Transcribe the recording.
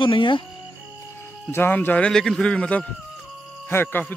तो नहीं है जहाँ हम जा रहे हैं, लेकिन फिर भी मतलब है काफ़ी।